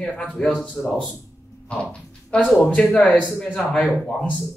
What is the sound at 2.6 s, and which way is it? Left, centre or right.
Speech, centre.